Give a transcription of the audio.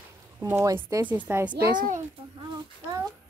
Como esté, si está espeso.